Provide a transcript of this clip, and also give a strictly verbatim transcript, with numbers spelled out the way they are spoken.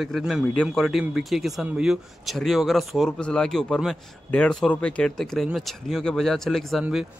Range में medium quality में बिकी है किसान भाइयों। छर्री वगैरह सौ रुपये से ला के ऊपर में डेढ़ सौ रुपये कैरेट तक रेंज में छर्रियों के बाजार चले किसान भाई।